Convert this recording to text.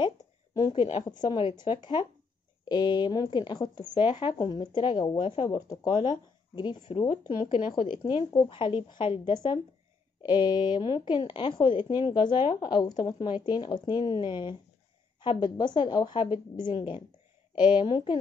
ممكن اخد ثمرة فاكهة، ممكن اخد تفاحة، كمثرى، جوافة، برتقالة، جريب فروت. ممكن اخد 2 كوب حليب خالي الدسم، ممكن اخد 2 جزرة أو طماطميتين أو 2 حبة بصل أو حبة باذنجان. ممكن.